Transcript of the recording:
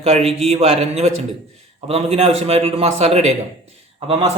കഴുകി വരഞ്ഞ് വെച്ചിട്ടുണ്ട്. അപ്പോൾ നമുക്കിതിനാവശ്യമായിട്ടുള്ളൊരു മസാല റെഡിയാക്കാം. അപ്പോൾ മസാല.